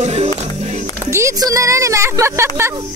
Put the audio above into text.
गीत सुन्दैन नि म्याम।